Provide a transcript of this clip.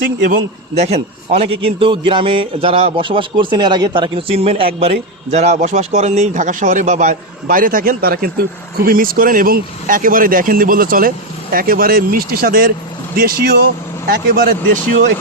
এবং দেখেন অনেকে কিন্তু গ্রামে যারা বসবাস করছেন এর আগে তারা কিন্তু চিনবেন একবারেই, যারা বসবাস করেননি ঢাকা শহরে বা বাইরে থাকেন তারা কিন্তু খুবই মিস করেন এবং একেবারে দেখেননি বললে চলে। একেবারে মিষ্টি স্বাদের দেশীয়, একেবারে দেশীয়।